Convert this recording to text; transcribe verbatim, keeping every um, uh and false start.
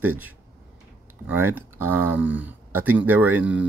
Right? Um, I think they were in.